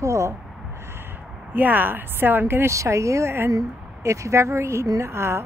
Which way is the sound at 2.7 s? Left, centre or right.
Right.